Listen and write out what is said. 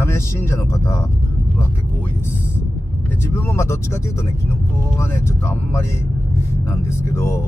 メ信者の方は結構多いです。で、自分もまあどっちかというとね、キノコはね、ちょっとあんまりなんですけど、